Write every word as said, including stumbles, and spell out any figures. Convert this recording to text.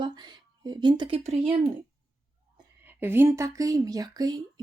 Він такий приємний, він такий м'який.